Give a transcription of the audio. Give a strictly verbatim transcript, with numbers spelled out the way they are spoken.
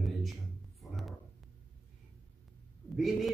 Nature forever. We need.